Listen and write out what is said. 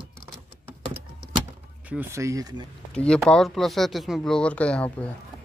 Fuse सही है कि नहीं। तो ये पावर प्लस है तो इसमें ब्लोअर का यहाँ पे है।